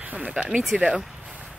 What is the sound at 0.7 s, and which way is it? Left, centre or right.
Speech, centre.